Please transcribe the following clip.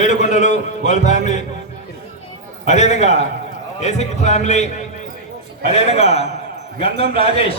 ఏడుకొండలు వాళ్ళ ఫ్యామిలీ, అదేవిధంగా ఏసిక్ ఫ్యామిలీ, అదేవిధంగా గంధం రాజేష్.